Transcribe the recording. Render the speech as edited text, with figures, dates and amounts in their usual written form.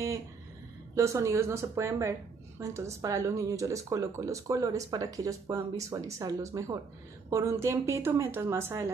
Los sonidos no se pueden ver. Entonces para los niños yo les coloco los colores para que ellos puedan visualizarlos mejor por un tiempito, mientras más adelante.